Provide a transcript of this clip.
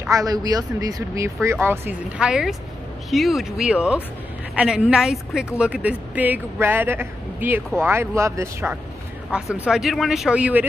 Alloy wheels, and these would be for your all-season tires. Huge wheels, and a nice quick look at this big red vehicle. I love this truck. Awesome. So I did want to show you, it